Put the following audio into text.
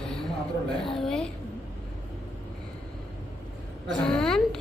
മാത്രമല്ലേ? Away and.